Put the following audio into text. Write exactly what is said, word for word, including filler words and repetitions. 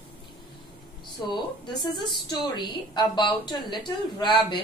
So this is a story about a little rabbit.